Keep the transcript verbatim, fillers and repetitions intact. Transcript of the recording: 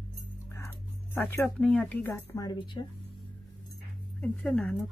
પાછું આપણે અહીંયાથી ગાંઠ મારવી છે. એનસે નાનું.